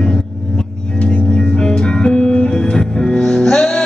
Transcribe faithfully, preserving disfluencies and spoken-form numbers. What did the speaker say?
Hey.